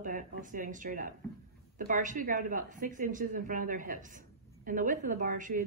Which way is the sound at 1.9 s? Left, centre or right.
Right.